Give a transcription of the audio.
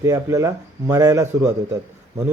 ते आपल्याला मरायला सुरुवात होतात. म्हणून.